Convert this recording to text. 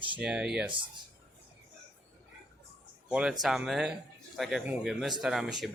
Jest. Polecamy, tak jak mówię, my staramy się.